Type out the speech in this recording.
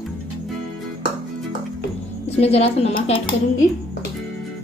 इसमें ज़रा सा नमक ऐड करूँगी।